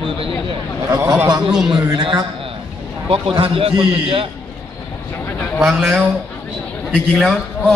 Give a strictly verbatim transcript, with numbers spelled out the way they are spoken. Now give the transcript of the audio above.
ขอความร่วมมือนะครับ ท่านที่ วางแล้ว จริงๆแล้วก็